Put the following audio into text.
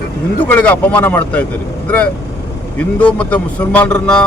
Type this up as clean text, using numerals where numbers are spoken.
ಹಿಂದೂಗಳಿಗೆ ಅಪಮಾನ ಮಾಡ್ತಾ ಇದ್ದೀರಿ. ಅಂದರೆ ಹಿಂದೂ ಮತ್ತು ಮುಸಲ್ಮಾನರನ್ನ.